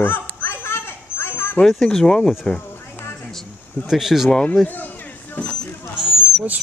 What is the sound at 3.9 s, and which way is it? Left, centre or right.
Speech, centre.